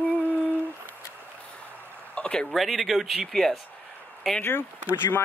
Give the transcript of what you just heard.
Okay, ready to go GPS. Andrew, would you mind?